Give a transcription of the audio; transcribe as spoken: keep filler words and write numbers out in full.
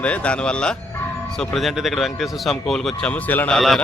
దానివల్ల. So present అయితే ఇక్కడ వెంకటేశ్వర స్వామి కోవిల్కి వచ్చాము. శీలనాథ.